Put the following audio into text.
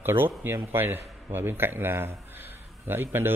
Cross như em quay này, và bên cạnh là Xpander.